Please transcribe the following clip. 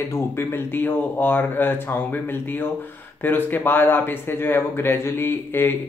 धूप भी मिलती हो और छाँव भी मिलती हो। फिर उसके बाद आप इसे जो है वो ग्रेजुअली।